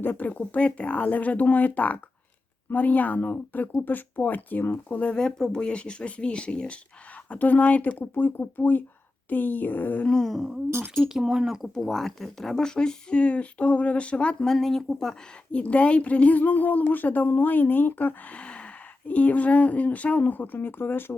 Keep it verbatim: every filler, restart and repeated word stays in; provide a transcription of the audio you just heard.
Де прикупити, але вже думаю так. Мар'яно, прикупиш потім, коли випробуєш і щось вішаєш. А то, знаєте, купуй, купуй, ти, ну, ну скільки можна купувати? Треба щось з того вже вишивати. У мене нині купа ідей прилізло в голову ще давно і нинька. І вже ще одну хочу мікровишивку.